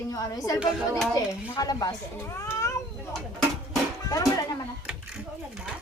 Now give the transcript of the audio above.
Yung ano, yung cellphone mo dito eh, nakalabas. Pero wala naman ah.